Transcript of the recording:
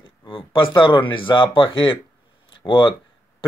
посторонние запахи. Вот.